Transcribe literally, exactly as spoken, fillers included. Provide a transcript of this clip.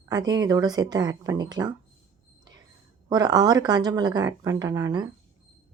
அதையும் இதோடு சேர்த்து ஆட் பண்ணிக்கலாம். ஒரு ஆறு காஞ்ச மிளகாய் ஆட் பண்ணுறேன் நான்.